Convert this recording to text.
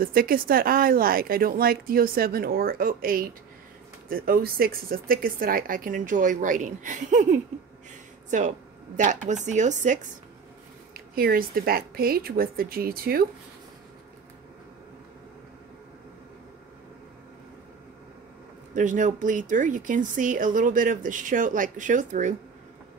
The thickest that I like. I don't like the 07 or 08. The 06 is the thickest that I can enjoy writing. So that was the 06. Here is the back page with the G2. There's no bleed through. You can see a little bit of the show through.